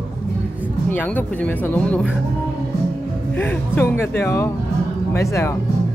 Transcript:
양도 푸짐해서 너무너무 좋은 것 같아요. 맛있어요.